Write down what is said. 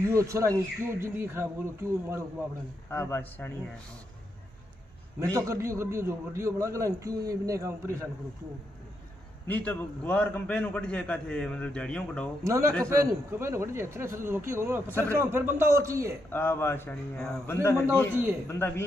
यो छोरा की क्यों जिंदगी खराब करो, क्यों मारो बापड़ा ने। हाँ, बात स्याणी है। मैं तो कर दियो, कर दियो, जो कर दियो, बड़ा अगला क्यों ये बिना काम परेशान करो, क्यों? नहीं तो ग्वार कंपेन कट जाए का थे, मतलब दिहाड़ियों कटाओ। ना, ना, कंपेन कट जाए, थ्रेसर तो की करूँ, थ्रेसर फिर बंदा और चाहिए। हाँ, बात स्याणी है। हाँ, बंदा और चाहिए। बंदा भी।